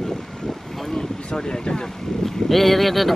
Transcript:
Oh, ini pisau dia, jap. Ya.